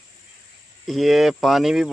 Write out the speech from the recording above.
ये पानी भी।